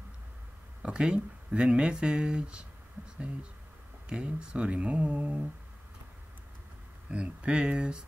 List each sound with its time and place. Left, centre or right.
0.8 s speech: centre
4.1 s speech: centre
7.1 s speech: centre